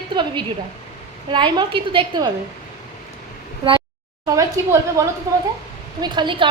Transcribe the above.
দেখতে পাবে ভিডিওটা, রাইমাও কিন্তু দেখতে পাবে। সবাই কি বলবে বলো তো তোমাকে? তুমি খালি।